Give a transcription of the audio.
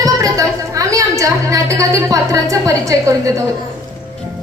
सर्वप्रथम आम्ही आमच्या नाटकातील पात्रांचा परिचय करून देत आहोत.